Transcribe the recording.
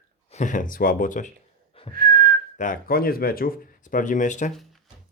Słabo coś. Tak, koniec meczów. Sprawdzimy jeszcze.